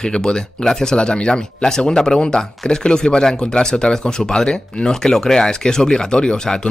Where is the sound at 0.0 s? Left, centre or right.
Left.